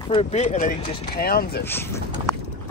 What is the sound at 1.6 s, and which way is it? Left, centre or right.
Speech, centre.